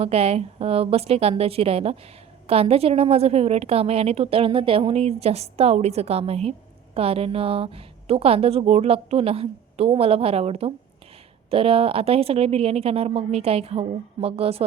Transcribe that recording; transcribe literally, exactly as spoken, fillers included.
मग काय, बसले कांदा चिरायला. कांदा चिरणं माझं फेवरेट काम आहे आणि तो तळणं त्याहूनही जास्त आवडीचं काम आहे, कारण तो कांदा जो गोड लागतो ना, तो मला फार आवडतो. तर आता हे सगळे बिर्याणी खाणार, मग मी काय खाऊ? मग स्व.